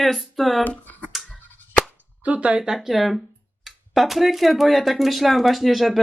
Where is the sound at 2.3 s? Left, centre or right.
Right.